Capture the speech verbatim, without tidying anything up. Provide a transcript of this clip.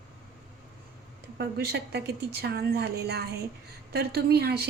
तर बघू शकता किती छान झालेला आहे. तर तुम्ही हा.